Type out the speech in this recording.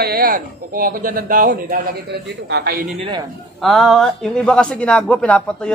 Ayan, kukuha ko dyan ng dahon, ilalagay ko lang dito, kakainin nila yan. Ah, yung iba kasi ginagawa, pinapatuyo.